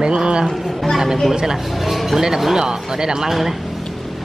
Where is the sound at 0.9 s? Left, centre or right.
Centre.